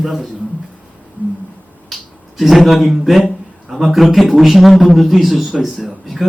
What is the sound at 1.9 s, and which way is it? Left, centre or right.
Speech, centre.